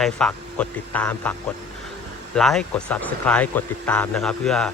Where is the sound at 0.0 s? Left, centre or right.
Centre.